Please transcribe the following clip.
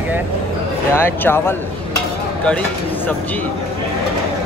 यहाँ है चावल, कढ़ी, सब्जी।